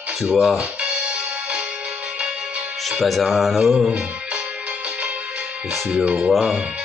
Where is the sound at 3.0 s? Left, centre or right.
Centre.